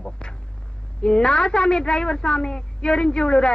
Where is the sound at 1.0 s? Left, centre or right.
Left.